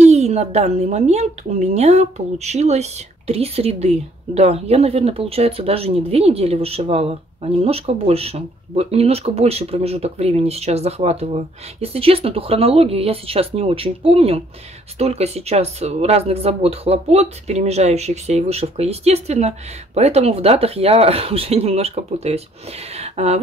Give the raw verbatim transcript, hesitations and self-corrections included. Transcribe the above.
И на данный момент у меня получилось три среды. Да, я, наверное, получается, даже не две недели вышивала, а немножко больше. Немножко больше промежуток времени сейчас захватываю. Если честно, то хронологию я сейчас не очень помню. Столько сейчас разных забот, хлопот, перемежающихся и вышивка, естественно. Поэтому в датах я уже немножко путаюсь.